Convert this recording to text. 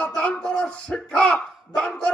দান করার শিক্ষা, দান।